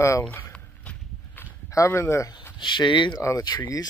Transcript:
Having the shade on the trees.